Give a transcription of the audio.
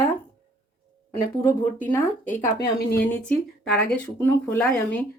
মানে পুরো ভর্তি না, এই কাপে আমি নিয়ে নিচ্ছি। তার আগে শুকনো খোলায় আমি